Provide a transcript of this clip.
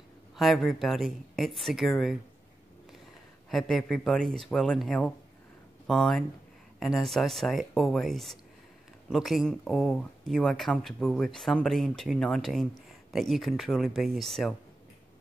Hi everybody, it's the Guru. Hope everybody is well in health, fine, and as I say, always looking or you are comfortable with somebody in 2019 that you can truly be yourself.